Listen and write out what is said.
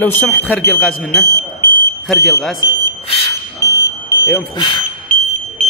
لو سمحت خرج الغاز منه، خرج الغاز. أيوه انفخ.